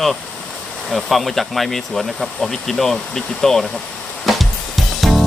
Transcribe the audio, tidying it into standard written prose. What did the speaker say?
ฟังมาจากไมค์เมสวนนะครับ original digital นะครับ